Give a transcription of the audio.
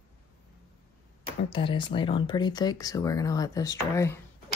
That is laid on pretty thick, so we're gonna let this dry.